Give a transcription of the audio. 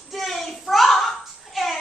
Defrocked and